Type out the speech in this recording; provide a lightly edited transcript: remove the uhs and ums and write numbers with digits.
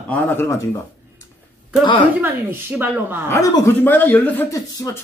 아, 나 그런 거 안 찍는다. 그럼 거짓말이네, 씨발로마. 아니, 뭐 거짓말이야. 14살 때 씨발.